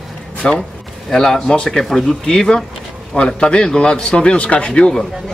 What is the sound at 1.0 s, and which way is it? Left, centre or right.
Speech, centre.